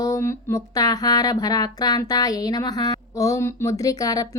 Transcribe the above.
ఓం ముక్తాహారభరాక్రాంతాయై నమః. ఓం ముద్రికారత్న.